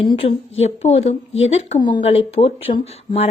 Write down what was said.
என்றும் எப்போதும் எதற்கும் உங்களை போற்றும்.